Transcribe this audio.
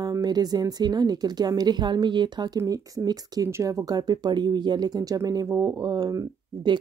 मेरे ज़हन से ही ना निकल गया। मेरे ख़्याल में ये था कि मिक्स खीर जो है वो घर पे पड़ी हुई है, लेकिन जब मैंने वो देखा।